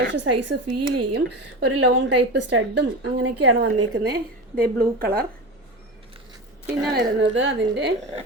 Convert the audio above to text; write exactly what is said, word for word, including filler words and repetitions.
Size feel ചെയ്യും. ഒരു long type സ്റ്റഡും അങ്ങനെയൊക്കെയാണ് വന്നേക്കുന്നത്. ഇതേ ബ്ലൂ കളർ. പിന്നെ വരുന്നത് അതിന്റെ.